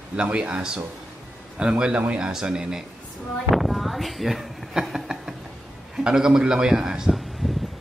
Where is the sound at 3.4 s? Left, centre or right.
Centre.